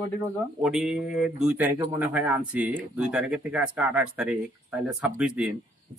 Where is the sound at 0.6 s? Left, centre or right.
Centre.